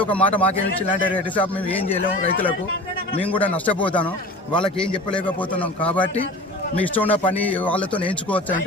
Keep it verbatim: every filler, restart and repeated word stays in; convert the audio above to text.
ఒక మాట మాకేమి ఇచ్చిందంటే, రెడ్డి సాబ్, మేము ఏం చేయలేము, రైతులకు మేము కూడా నష్టపోతాను, వాళ్ళకి ఏం చెప్పలేకపోతున్నాం, కాబట్టి మీ ఇష్టం ఉన్న పని వాళ్ళతో నేర్చుకోవచ్చు అంటే.